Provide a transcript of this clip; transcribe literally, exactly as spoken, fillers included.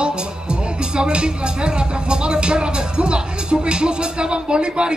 Isabel de Inglaterra, transformada en perra desnuda. Supe incluso estaba en Bolívar.